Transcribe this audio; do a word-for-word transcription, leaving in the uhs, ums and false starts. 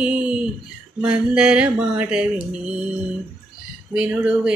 మందర మాట విని వినుడు.